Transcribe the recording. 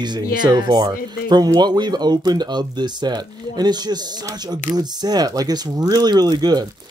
so far from what we've opened of this set. And it's just such a good set. Like, it's really, really good.